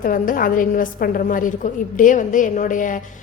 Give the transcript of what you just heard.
வந்து அதில் இன்வெஸ்ட் பண்ணுற மாதிரி இருக்கும். இப்படியே வந்து என்னுடைய.